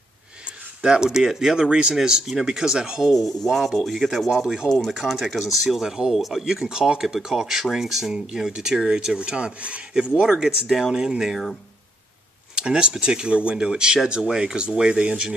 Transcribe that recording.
That would be it. The other reason is, you know, because that hole wobble, you get that wobbly hole and the contact doesn't seal that hole. You can caulk it, but caulk shrinks and, you know, deteriorates over time. If water gets down in there, in this particular window, it sheds away because the way they engineer